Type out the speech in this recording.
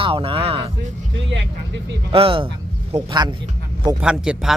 นะ ซื้อแยกถังที่ฟรีประมาณ เออ 6,000 6,000 7,000